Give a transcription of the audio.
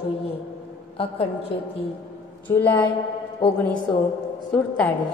જોઈએ. અખંડ જ્યોતિ, જુલાઈ 1947.